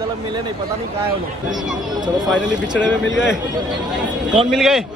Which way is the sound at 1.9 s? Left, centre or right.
Centre.